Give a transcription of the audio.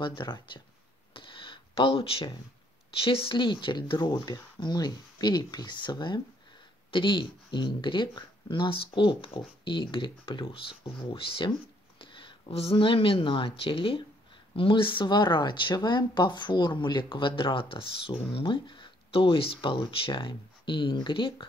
Квадрате. Получаем числитель дроби мы переписываем 3y на скобку y плюс 8. В знаменателе мы сворачиваем по формуле квадрата суммы, то есть получаем y.